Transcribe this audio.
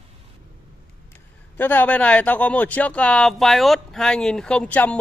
Tiếp theo bên này ta có một chiếc Vios 2010.